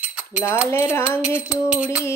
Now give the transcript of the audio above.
लाल रंग चूड़ी।